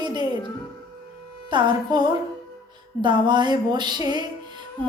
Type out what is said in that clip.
তারপর দাওয়ায় বসে।